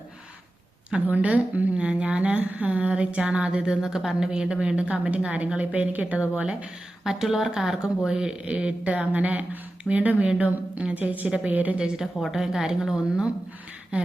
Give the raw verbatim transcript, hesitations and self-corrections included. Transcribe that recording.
അതുകൊണ്ട് ഞാൻ റിച്ചാണ് അത് ഇതെന്നൊക്കെ പറഞ്ഞ് വീണ്ടും വീണ്ടും കമൻറ്റും കാര്യങ്ങളും ഇപ്പോൾ എനിക്കിട്ടതുപോലെ മറ്റുള്ളവർക്ക് ആർക്കും പോയി ഇട്ട് അങ്ങനെ വീണ്ടും വീണ്ടും ചേച്ചിയുടെ പേരും ചേച്ചിയുടെ ഫോട്ടോയും കാര്യങ്ങളും ഒന്നും.